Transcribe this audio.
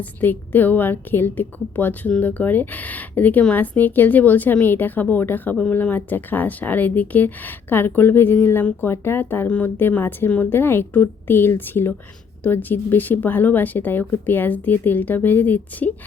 দেখতেও আর খেলতে খুব পছন্দ করে। এদিকে মাছ নিয়ে খেলছে, বলছে আমি এটা খাবো ওটা খাবো। বললাম আচ্ছা খাস। আর এদিকে কারকল ভেজে নিলাম কটা, তার মধ্যে মাছের মধ্যে না একটু তেল ছিল, তো জিৎ বেশি ভালোবাসে, তাই ওকে পেঁয়াজ দিয়ে তেলটা ভেজে দিচ্ছি।